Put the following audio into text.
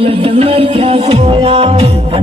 क्या सोया।